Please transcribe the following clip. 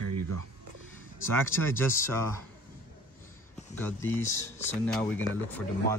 Here you go. So actually I just got these. So now we're gonna look for the